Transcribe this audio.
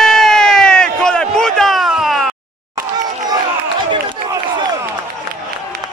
¡Hijo de puta!